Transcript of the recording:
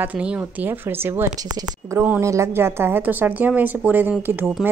नहीं होती है, फिर से वो अच्छे से ग्रो होने लग जाता है। तो सर्दियों में इसे पूरे दिन की धूप में।